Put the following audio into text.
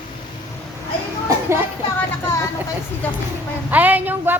Ayun o, di ba ka naka, ano kayo si Justin, di ba yan? Ayan yung gwapo.